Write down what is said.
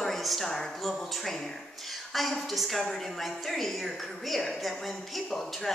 Gloria Starr, Global Trainer. I have discovered in my 30-year career that when people dress